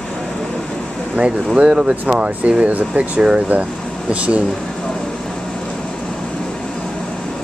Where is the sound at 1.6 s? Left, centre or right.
Right.